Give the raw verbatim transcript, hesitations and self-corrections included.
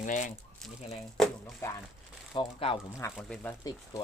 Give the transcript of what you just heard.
แรงอันนี้แข็งแรงที่ผมต้องการเพราะของเก่าผมหักมันเป็นพลาสติกตัว